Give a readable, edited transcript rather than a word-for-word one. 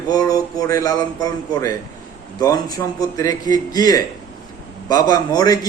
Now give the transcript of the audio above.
বড় করে লালন পালন করে ধন সম্পদ রেখে গিয়ে বাবা মরে।